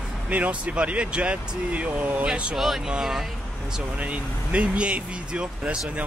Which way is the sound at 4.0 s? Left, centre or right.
Centre.